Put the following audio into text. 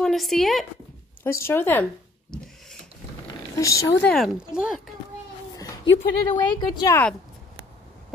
Want to see it? Let's show them. Let's show them. Look. You put it away? Good job.